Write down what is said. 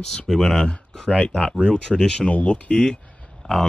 We want to create that real traditional look here.